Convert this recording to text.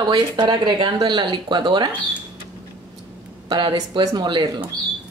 Voy a estar agregando en la licuadora para después molerlo.